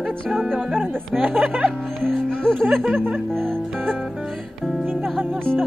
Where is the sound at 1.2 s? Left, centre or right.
Right.